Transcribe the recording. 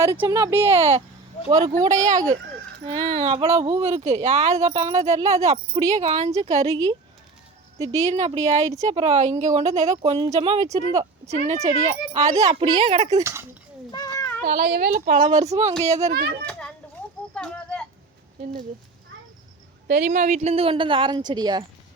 பறிச்சோம்னா அப்படியே ஒரு கூடையே ஆகு. அவ்வளோ பூ இருக்குது. யார் தொட்டாங்களோ தெரில, அது அப்படியே காஞ்சு கருகி திடீர்னு அப்படி ஆயிடுச்சு. அப்புறம் இங்கே கொண்டு வந்து ஏதோ கொஞ்சமாக வச்சுருந்தோம் சின்ன செடியாக, அது அப்படியே கிடக்குது. தலையவே இல்லை, பல வருஷமாக அங்கேயே தான் இருக்குது. என்னது பெரியம்மா வீட்டிலேருந்து கொண்டு வந்த ஆரஞ்சு செடியா?